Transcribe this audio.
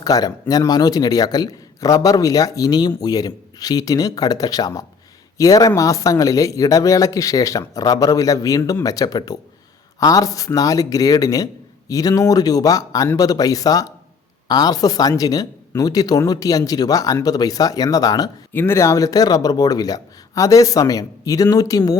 നമസ്കാരം, ഞാൻ മനോജ് നെടിയാക്കൽ. റബ്ബർ വില ഇനിയും ഉയരും, ഷീറ്റിന് കടുത്ത ക്ഷാമം. ഏറെ മാസങ്ങളിലെ ഇടവേളയ്ക്ക് ശേഷം റബ്ബർ വില വീണ്ടും മെച്ചപ്പെട്ടു. RS 4 ഗ്രേഡിന് 200 രൂപ 50 പൈസ, RS 5-ന് 195 രൂപ 50 പൈസ എന്നതാണ് ഇന്ന് രാവിലത്തെ റബ്ബർ ബോർഡ് വില. അതേസമയം 203.